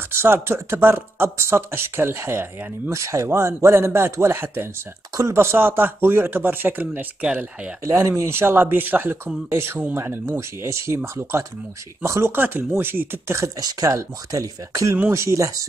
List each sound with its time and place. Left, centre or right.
0.1 s speech: right
2.9 s speech: right; by 7.7 s centre
7.8 s speech: right
12.0 s speech: right
13.6 s speech: right
13.9 s speech: right